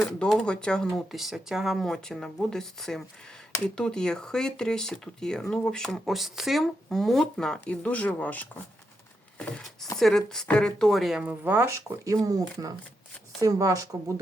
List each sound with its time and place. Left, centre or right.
0.2 s speech: centre
1.1 s speech: centre
7.7 s speech: centre
10.0 s speech: centre
11.3 s speech: right
12.0 s speech: right